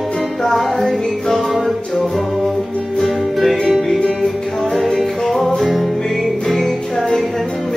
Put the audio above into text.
ต้องตายในตอนจบ ไม่มีใครคบไม่มีใครเห็น